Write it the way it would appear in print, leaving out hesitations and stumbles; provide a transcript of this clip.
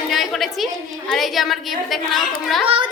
Enjoy করেছি। আর এই যে আমার গিফট দেখে নাও তোমরা।